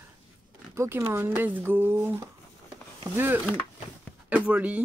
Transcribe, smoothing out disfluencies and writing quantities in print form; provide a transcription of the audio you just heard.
Pokémon Let's Go de Evoli.